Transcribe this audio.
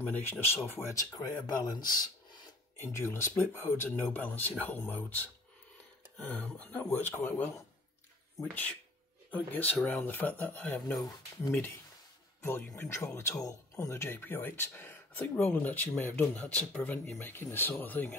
Combination of software to create a balance in dual and split modes and no balance in whole modes. And that works quite well, which gets around the fact that I have no MIDI volume control at all on the JP08. I think Roland actually may have done that to prevent you making this sort of thing.